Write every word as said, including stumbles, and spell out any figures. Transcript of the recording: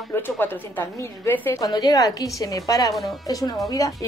Lo he hecho cuatrocientas mil veces. Cuando llega aquí se me para, bueno, es una movida. Y